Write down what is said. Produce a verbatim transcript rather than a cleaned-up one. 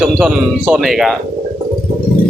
ชุมชนโซนนี้ก็